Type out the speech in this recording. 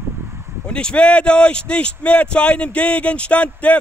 Und ich werde euch nicht mehr zu einem Gegenstand der